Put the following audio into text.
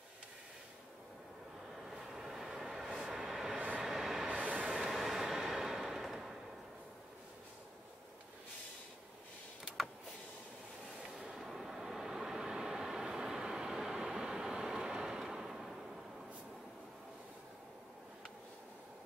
(no speech)